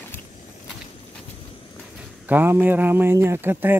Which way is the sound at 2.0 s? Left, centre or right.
Centre.